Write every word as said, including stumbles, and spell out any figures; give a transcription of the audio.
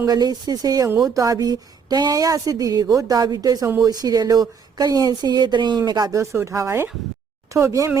ကလေးစစ်ဆေးရုံကိုသွားပြီးဒဏ်ရာရစစ်သည်တွေကိုသွားပြီးတွေ့ဆုံမှုရှိတယ်လို့ကရင်စစ်ရေးသတင်းရင်းမြစ်ကပြောဆိုထားပါတယ်။ထို့ပြင်။